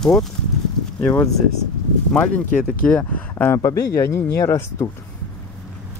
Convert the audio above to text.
Вот и вот здесь. Маленькие такие побеги, они не растут.